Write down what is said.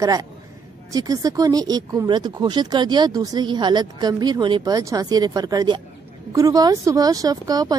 कराया। चिकित्सकों ने एक को मृत घोषित कर दिया, दूसरे की हालत गंभीर होने पर झांसी रेफर कर दिया। गुरुवार सुबह शव का।